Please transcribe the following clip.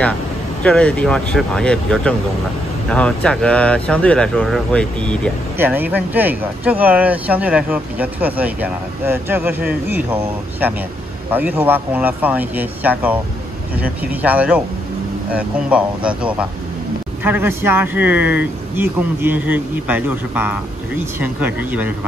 这类的地方吃螃蟹比较正宗的，然后价格相对来说是会低一点。点了一份这个，这个相对来说比较特色一点了。这个是芋头，下面把芋头挖空了，放一些虾膏，就是皮皮虾的肉，宫保的做法。它这个虾是1公斤是168，就是1000克是168。